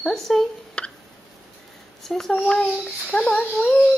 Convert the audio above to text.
Let's see. See some wings. Come on, wings.